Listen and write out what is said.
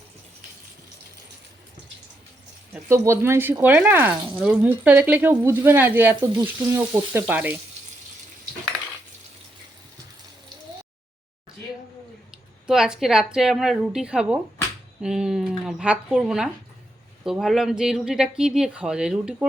এত বদমাইশি করে না, মানে ওর মুখটা দেখলে কেউ বুঝবে না যে এত দুষ্টুমিও করতে পারে। তো আজকে রাত্রে আমরা রুটি খাবো, ভাত করব না। তো ভাবলাম যে এই রুটিটা কী দিয়ে খাওয়া যায়, রুটি।